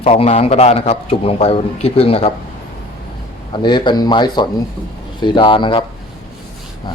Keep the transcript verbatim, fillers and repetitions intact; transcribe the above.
ฟองน้ำก็ได้นะครับ จุ่มลงไปบนขี้ผึ้งนะครับ อันนี้เป็นไม้สนสีดานะครับ